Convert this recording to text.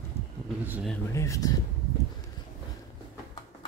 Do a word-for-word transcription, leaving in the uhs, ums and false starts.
Вызовем лифт.